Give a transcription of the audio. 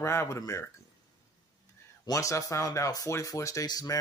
Ride with America. Once I found out 44 states is married.